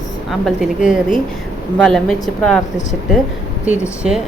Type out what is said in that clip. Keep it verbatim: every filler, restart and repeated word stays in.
അമ്പലത്തിൽ കയറി വലം വെച്ച് പ്രാർത്ഥിച്ചിട്ട് തിരിച്ച്.